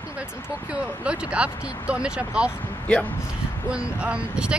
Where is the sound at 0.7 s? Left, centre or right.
Centre.